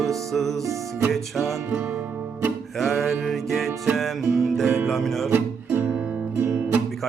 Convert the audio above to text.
Issız geçen her gecemde. La minör. Birkaç.